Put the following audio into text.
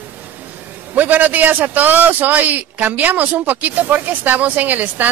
Muy buenos días a todos. Hoy cambiamos un poquito porque estamos en el stand.